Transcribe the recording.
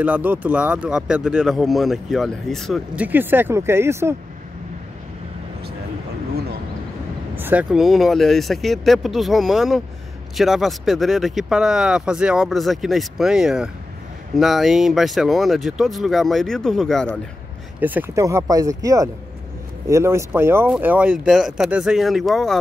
Lá do outro lado, a pedreira romana aqui, olha. Isso, de que século que é isso? Século I, olha. Isso aqui, tempo dos romanos, tirava as pedreiras aqui para fazer obras aqui na Espanha, em Barcelona, de todos os lugares, a maioria dos lugares, olha. Esse aqui tem um rapaz aqui, olha. Ele é um espanhol, ele tá desenhando igual.